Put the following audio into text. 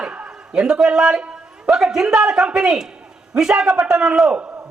ఎందుకు వెళ్ళాలి? ఒక జిందాల్ కంపెనీ విశాఖపట్నంలో.